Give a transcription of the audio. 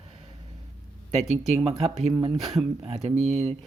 แต่จริง ๆ บังคับพิมพ์มันอาจจะมี